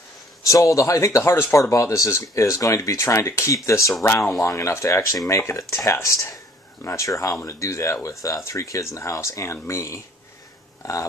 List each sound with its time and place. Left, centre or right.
0.4 s speech: left
4.0 s speech: left
4.4 s speech: left